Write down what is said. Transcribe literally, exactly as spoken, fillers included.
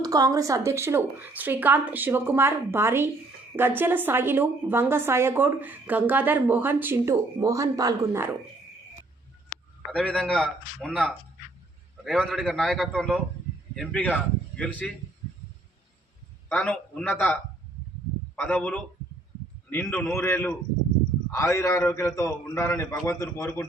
కాంగ్రెస్ అధ్యక్షులు శ్రీకాంత్, శివకుమార్, బారీ, గజ్జల సాయిలు, వంగ సాయగౌడ్, గంగాధర్, మోహన్, చింటూ మోహన్ పాల్గొన్నారు. అదేవిధంగా మొన్న రేవంత్ రెడ్డి గారి నాయకత్వంలో ఎంపీగా గెలిచి తాను ఉన్నత పదవులు, నిండు నూరేళ్లు ఆయురారోగ్యాలతో ఉండాలని భగవంతుని కోరుకుంటూ.